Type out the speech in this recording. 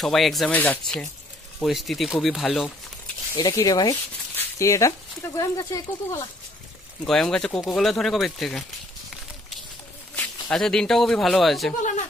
সবাই এক্সামে যাচ্ছে, পরিস্থিতি খুবই ভালো। এটা কি রে ভাই, কি এটা? গয়াম গাছে কোকো কলা। গয়াম গাছে কোকো কোলা ধরে কবে থেকে? আচ্ছা, দিনটাও খুবই ভালো আছে।